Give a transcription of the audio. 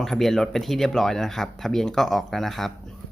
ทะเบียนรถเป็นที่เรียบร้อยแล้วนะครับ ทะเบียนก็ออกแล้วนะครับ